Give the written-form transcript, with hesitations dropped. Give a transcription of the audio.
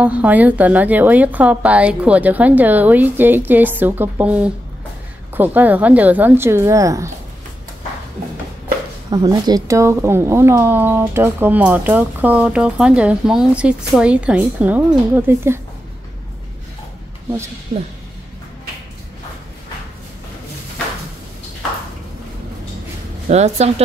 Họ như tụi nó chơi ôi kho bài khổ cho khán giờ ôi chơi chơi sủ cái bông khổ cái khán giờ sáng chưa à. Họ nó chơi trâu ủng nó trâu có mỏ trâu kho trâu khán giờ mong xích xoay thằng ít thằng nó có thế chứ. Nó chắc là. Rồi xong.